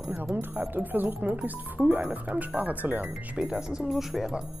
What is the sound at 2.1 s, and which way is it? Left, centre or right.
Speech, right.